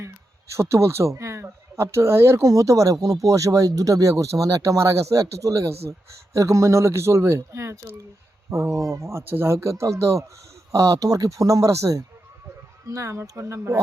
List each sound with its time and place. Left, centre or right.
0.5 s speech: right